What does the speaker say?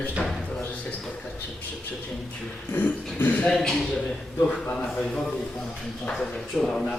W takim towarzystwie spotkać się przy przecięciu wstęgi, żeby duch pana wojewody i pana przewodniczącego czuwał nad.